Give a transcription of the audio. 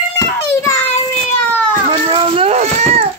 Mermaid Ariel! Monroe, look!